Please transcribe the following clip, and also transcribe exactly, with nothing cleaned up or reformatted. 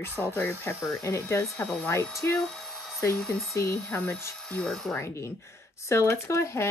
Your salt or your pepper, and it does have a light too, so you can see how much you are grinding. So let's go ahead.